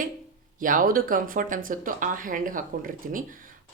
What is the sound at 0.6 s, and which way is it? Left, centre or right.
Speech, right.